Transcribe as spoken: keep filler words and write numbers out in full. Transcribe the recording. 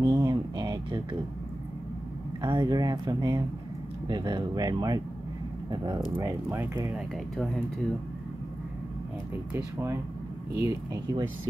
Meet him, and I took a autograph from him with a red mark, with a red marker, like I told him to. And I picked this one. He and he was.